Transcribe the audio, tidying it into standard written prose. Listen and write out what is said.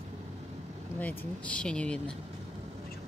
Знаете, ничего не видно.